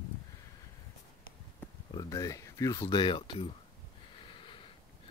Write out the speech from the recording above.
What a day. Beautiful day out too.